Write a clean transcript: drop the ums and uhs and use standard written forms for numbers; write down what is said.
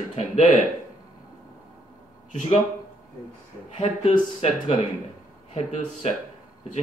텐데 주식어 헤드셋가 되겠네. 헤드셋. 그지?